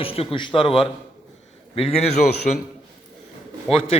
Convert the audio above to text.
Üstü kuşlar var. Bilginiz olsun. Muhteşem.